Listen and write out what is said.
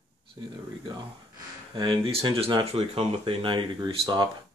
See, there we go. And these hinges naturally come with a 90-degree stop.